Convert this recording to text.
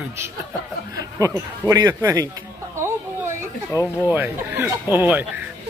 What do you think? Oh boy. Oh boy. Oh boy.